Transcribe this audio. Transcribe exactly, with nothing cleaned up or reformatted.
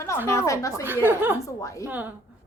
มันออกแนวแฟนตาซีแหละมันสวย เออ